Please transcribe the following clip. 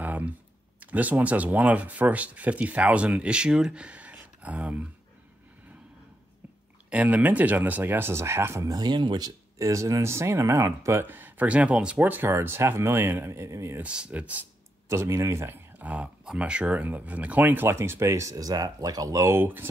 This one says one of first 50,000 issued. And the mintage on this, I guess, is a half a million, which is an insane amount. But for example, in sports cards, half a million, I mean, it's doesn't mean anything. I'm not sure in the coin collecting space, is that like a low,